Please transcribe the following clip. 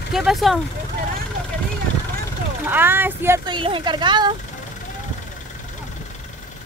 ¿Qué pasó? Esperando que digan cuánto. Ah, es cierto, ¿y los encargados?